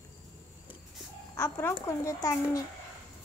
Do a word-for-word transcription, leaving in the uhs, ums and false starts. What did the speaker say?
அப்புறம் கொஞ்சம் தண்ணி.